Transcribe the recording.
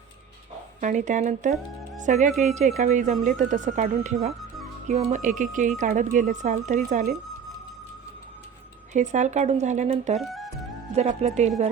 आणि त्यानंतर सगळ्या केळीचे एका वेळी जमले तर तसं काढून ठेवा किंवा मग एक एक केळी काढत गेले साल तरी चालेल. हे साल काढून झाल्यानंतर जर आपलं तेल गरम